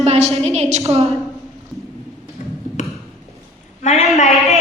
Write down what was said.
భాషని నేర్చుకోవాలి. మనం బయట.